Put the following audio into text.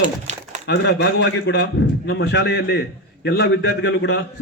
ಅದರ ಭಾಗವಾಗಿ ಕೂಡ ನಮ್ಮ ಶಾಲೆಯಲ್ಲಿ ಎಲ್ಲ ವಿದ್ಯಾರ್ಥಿಗಳು ಕೂಡ.